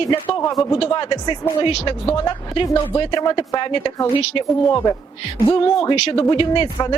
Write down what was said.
І для того, аби будувати в сейсмологічних зонах, потрібно витримати певні технологічні умови. Вимоги щодо будівництва.